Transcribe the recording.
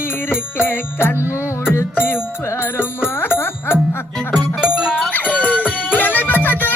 இருக்கே, கண்முழிச்சு பாருமா. என்னை.